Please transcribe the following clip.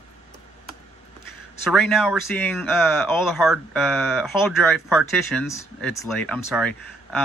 So right now we're seeing all the hard drive partitions. It's late, I'm sorry.